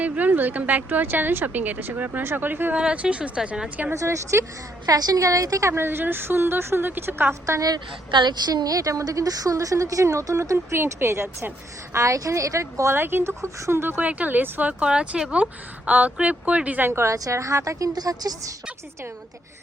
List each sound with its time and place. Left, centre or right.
0.0 s a woman's voice: right
2.7 s speech: centre
3.9 s speech: right
4.9 s a woman's voice: right
5.7 s a woman's voice: right
7.4 s a woman's voice: right
8.4 s a woman's voice: right
11.9 s speech: right
12.9 s a woman's voice: right
13.4 s speech: right
13.9 s speech: right
14.7 s speech: centre
16.8 s speech: right
17.2 s a woman's voice: right